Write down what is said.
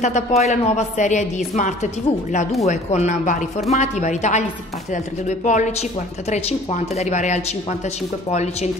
Poi la nuova serie di Smart TV, la 2, con vari formati, vari tagli, si parte dal 32 pollici, 43, 50 ed arrivare al 55 pollici.